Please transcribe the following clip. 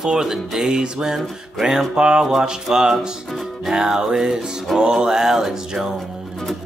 For the days when Grandpa watched Fox, now it's all Alex Jones.